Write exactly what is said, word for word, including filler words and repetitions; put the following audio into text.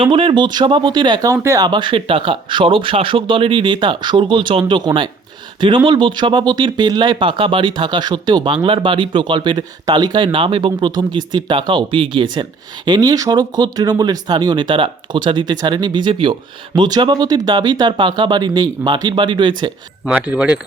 তৃণমূলের বুথ সভাপতির অ্যাকাউন্টে আবাসের টাকা, সরব শাসক দলেরই নেতা শোরগোল চন্দ্রকোনায়। তৃণমূল বুথ সভাপতির পেল্লায় পাকা বাড়ি থাকা সত্ত্বেও বাংলার বাড়ি প্রকল্পের তালিকায় নাম এবং প্রথম কিস্তির টাকাও পেয়ে গিয়েছেন। এ নিয়ে সরব খোদ তৃণমূলের স্থানীয় নেতারা, খোঁচা দিতে ছাড়েনি বিজেপিও। বুথ সভাপতির দাবি, তার পাকা বাড়ি নেই, মাটির বাড়ি রয়েছে। মাটির বাড়ি।